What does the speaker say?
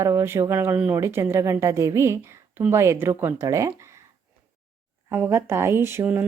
ಶಿವಗಣಗಳನ್ನು ನೋಡಿ ಚಂದ್ರಘಂಟಾ ದೇವಿ ತುಂಬ ಹೆದ್ರುಕೊಂತಾಳೆ. ಆವಾಗ ತಾಯಿ ಶಿವನನ್ನು.